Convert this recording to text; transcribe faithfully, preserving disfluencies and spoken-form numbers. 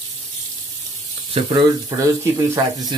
So for those, for those keeping track, this is